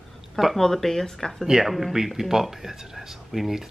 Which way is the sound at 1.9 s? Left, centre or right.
Centre.